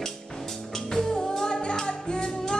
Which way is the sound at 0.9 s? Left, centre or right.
Centre.